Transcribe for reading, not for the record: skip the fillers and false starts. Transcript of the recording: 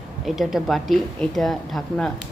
এটা একটা বাটি, এটা ঢাকনা।